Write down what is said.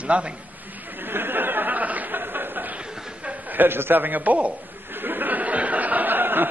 Nothing. They're just having a ball.